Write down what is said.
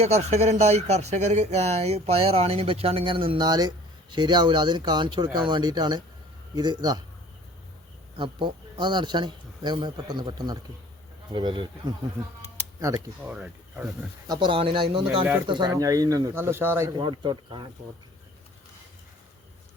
കർഷകരുണ്ടായി. കർഷകർ ഈ പഴയ റാണിനെ വെച്ചാണ്ട് ഇങ്ങനെ നിന്നാൽ ശരിയാവൂല. അതിന് കാണിച്ചു കൊടുക്കാൻ വേണ്ടിയിട്ടാണ് ഇത്. ഇതാ, അപ്പോൾ അത് നടച്ചാണേ, വേഗം വേഗം പെട്ടെന്ന് പെട്ടെന്ന് അടക്കി അടക്കി. അപ്പോൾ റാണിനെ ഇന്നൊന്ന് കാണിച്ചു കൊടുത്ത സാധനം നല്ല ഉഷാറായിട്ട്.